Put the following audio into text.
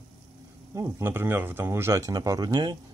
Ну, например, вы там уезжаете на пару дней.